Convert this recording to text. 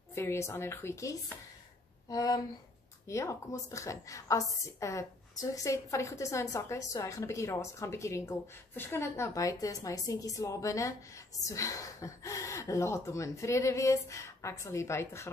Various ander goedjies. Ja, kom ons begin. Soos ek sê, van die goed is nou in sakke, so hy gaan 'n bietjie raas, gaan 'n bietjie rinkel. Verskoon dit nou buite is, my seentjie slaap binne. So laat hom in vrede wees. Ek sal hier buite.